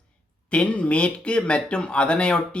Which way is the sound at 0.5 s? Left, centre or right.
Left.